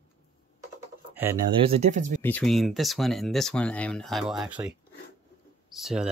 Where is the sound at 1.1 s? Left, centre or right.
Centre.